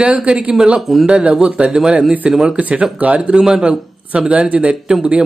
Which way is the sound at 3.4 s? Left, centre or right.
Centre.